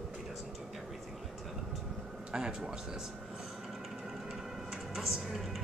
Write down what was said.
He doesn't do everything I tell him to. I have to watch this. Wesker.